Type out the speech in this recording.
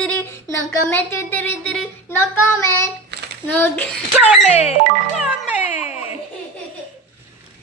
No come, no come, no come, come.